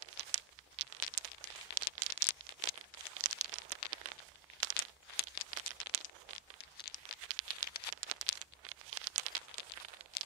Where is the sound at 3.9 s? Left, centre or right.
Right.